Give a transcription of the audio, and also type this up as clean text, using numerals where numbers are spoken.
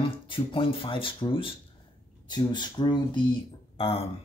2.5 screws to screw the